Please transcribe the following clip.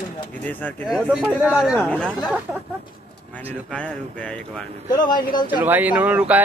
विदेशर के बीच में मिला, मैंने रुकाया, रुक गया एक बार में। चलो भाई निकलते। चलो भाई इन्होंने रुकाया।